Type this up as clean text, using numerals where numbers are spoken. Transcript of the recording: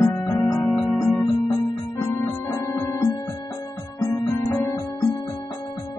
(no speech)